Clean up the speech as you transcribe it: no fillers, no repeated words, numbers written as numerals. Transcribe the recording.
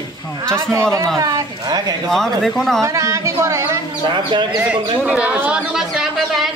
हाँ, चश्मे वाला नाग। आँख देखो ना, आँख। क्यों नहीं रहे?